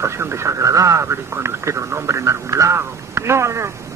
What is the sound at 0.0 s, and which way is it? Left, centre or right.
A man's voice, right.